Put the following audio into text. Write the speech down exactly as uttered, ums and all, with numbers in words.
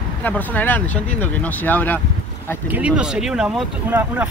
Una persona grande, yo entiendo que no se abra a este Qué lindo nuevo. Sería una moto, una, una